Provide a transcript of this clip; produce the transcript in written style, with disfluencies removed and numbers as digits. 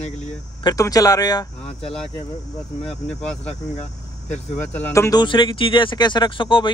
के लिए। फिर तुम चला रहे हो यार? हाँ, चला के बस मैं अपने पास रखूंगा, फिर सुबह चलाने। तुम दूसरे की चीजें ऐसे कैसे रख सको भाई?